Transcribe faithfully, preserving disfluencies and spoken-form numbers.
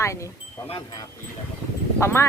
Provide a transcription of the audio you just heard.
นี่ ประมาณห้าปีแล้วครับ ประมาณ